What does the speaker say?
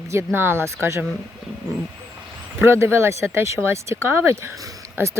Об'єднала, скажімо, продивилася те, що вас цікавить.